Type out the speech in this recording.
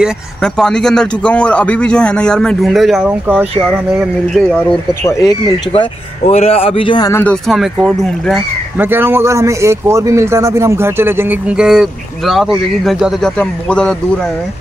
मैं पानी के अंदर चुका हूँ और अभी भी जो है ना यार मैं ढूंढे जा रहा हूँ, काश यार हमें मिल जाए यार। और कछुआ एक मिल चुका है और अभी जो है ना दोस्तों हम एक और ढूंढ रहे हैं। मैं कह रहा हूँ अगर हमें एक और भी मिलता है ना फिर हम घर चले जाएंगे, क्योंकि रात हो जाएगी, घर जाते जाते हम बहुत ज़्यादा दूर आए हैं।